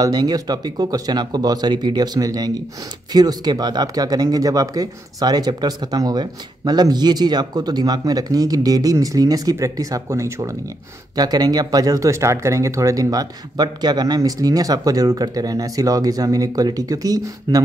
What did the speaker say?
देंगे उस टॉपिक को, क्वेश्चन आपको बहुत सारी पीडीएफ्स मिल जाएंगी। फिर उसके बाद आप क्या करेंगे, जब आपके सारे चैप्टर्स खत्म हो गए, मतलब ये चीज़ आपको तो दिमाग में रखनी है कि डेली मिसलिनियस की प्रैक्टिस आपको नहीं छोड़नी है। क्या करेंगे आप, पजल तो स्टार्ट करेंगे थोड़े दिन बाद, बट क्या करना है, मिसलिनियस आपको जरूर करते रहना है, सिलॉगिज्म, इनइक्वालिटी, क्योंकि।